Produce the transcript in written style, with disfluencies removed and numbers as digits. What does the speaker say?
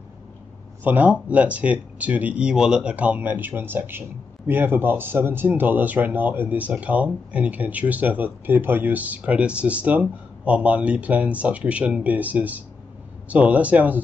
For now, let's head to the eWallet account management section. We have about $17 right now in this account, and you can choose to have a pay-per-use credit system or monthly plan subscription basis. So let's say I want to